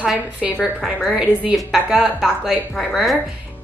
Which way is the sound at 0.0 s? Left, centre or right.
Centre.